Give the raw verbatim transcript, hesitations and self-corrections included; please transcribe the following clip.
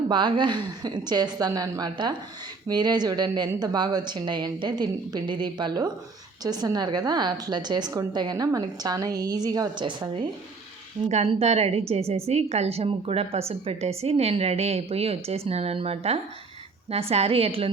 బాగా చేస్తాను అనమాట. మీరే చూడండి ఎంత బాగా వచ్చిండాయి అంటే పిండి దీపాలు. చూస్తున్నారు కదా, అట్లా చేసుకుంటే కన్నా మనకి చాలా ఈజీగా వచ్చేస్తుంది. ఇంకంతా రెడీ చేసేసి కలశం కూడా పసుపు పెట్టేసి నేను రెడీ అయిపోయి వచ్చేసినాను అనమాట. నా శారీ ఎట్లుంది?